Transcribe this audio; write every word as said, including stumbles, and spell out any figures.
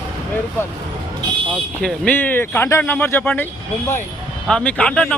వెయ్యి రూపాయలు. ఓకే, మీ contact number చెప్పండి. ముంబై. ఆ, మీ కాంటాక్ట్.